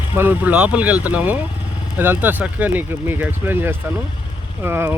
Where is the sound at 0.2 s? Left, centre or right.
Centre.